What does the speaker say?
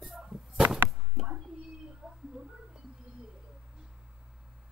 아니, 가서 놀면 되지.